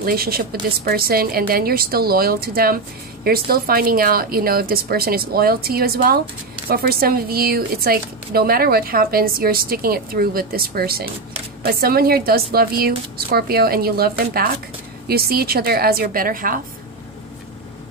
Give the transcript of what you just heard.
Relationship with this person, and then you're still loyal to them. You're still finding out, you know, if this person is loyal to you as well. But for some of you, it's like no matter what happens, you're sticking it through with this person. But someone here does love you, Scorpio, and you love them back. You see each other as your better half.